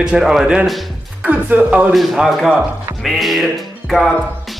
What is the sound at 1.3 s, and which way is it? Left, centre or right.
Speech, right.